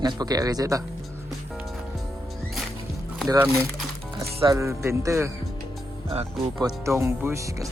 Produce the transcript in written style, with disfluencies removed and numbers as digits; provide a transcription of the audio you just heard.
Dengan sprocket RZ lah. Drum ni asal Panther. Aku potong bush kat.